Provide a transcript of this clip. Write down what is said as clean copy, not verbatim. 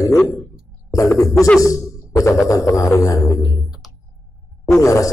Ini dan lebih khusus Kecamatan Pengaringan ini punya rasa.